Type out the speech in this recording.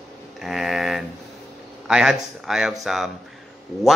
And I have some.